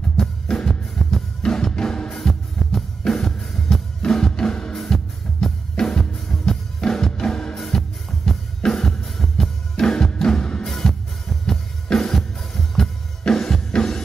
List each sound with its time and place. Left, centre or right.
0.2 s music: centre
10.7 s music: centre
11.4 s drum: centre
13.2 s music: centre